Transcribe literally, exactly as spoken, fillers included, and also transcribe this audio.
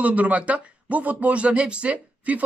Bulundurmakta. Bu futbolcuların hepsi FIFA